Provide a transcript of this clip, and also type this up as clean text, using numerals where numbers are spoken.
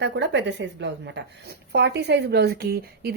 కూడా పెద్ద size blouse అనమాట. 40 సైజ్ బ్లౌజ్ కి ఇది.